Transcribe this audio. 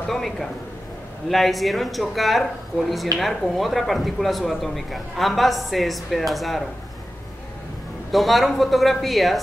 Subatómica. La hicieron chocar, colisionar con otra partícula subatómica. Ambas se despedazaron. Tomaron fotografías.